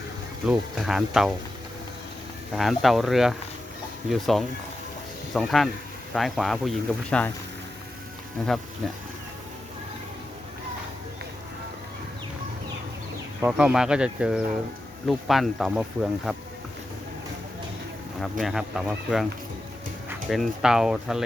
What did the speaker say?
รูปทหารเต่า ทหารเต่าเรือ อยู่สองท่านซ้ายขวาผู้หญิงกับผู้ชาย นะครับเนี่ย พอเข้ามาก็จะเจอรูปปั้นเต่ามะเฟืองครับ นะครับเนี่ยครับเต่ามะเฟือง เป็นเต่าทะเล